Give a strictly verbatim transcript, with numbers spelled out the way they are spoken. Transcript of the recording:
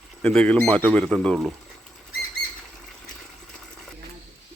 എന്തെങ്കിലും മാറ്റം വരുത്തേണ്ടതുള്ളൂ.